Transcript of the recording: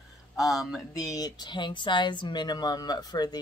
The tank size minimum for the